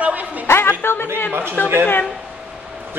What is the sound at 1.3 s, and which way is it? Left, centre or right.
Speech, right.